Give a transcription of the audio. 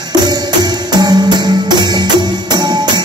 (no speech)